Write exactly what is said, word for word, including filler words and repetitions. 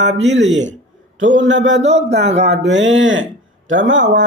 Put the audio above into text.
ပြီးလျင်ထိုနှစ်ပါးသောတန်ခါတွင်ဓမ္မဝါ။